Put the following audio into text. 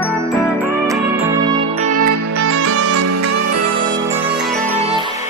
(no speech)